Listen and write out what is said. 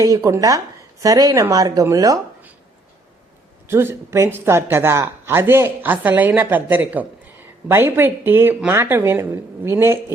చేయకుండా సరైన మార్గంలో చూసి పెంచుతారు కదా, అదే అసలైన పెద్దరికం. భయపెట్టి మాట వినే.